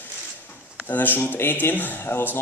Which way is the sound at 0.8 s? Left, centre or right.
Left.